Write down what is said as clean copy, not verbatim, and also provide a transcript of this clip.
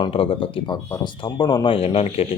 பற்றி பார்க்க போகிறோம். ஸ்தம்பனம்னா என்னன்னு கேட்டிங்க.